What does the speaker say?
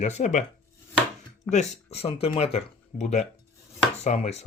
Для себе десь сантиметр буде самий.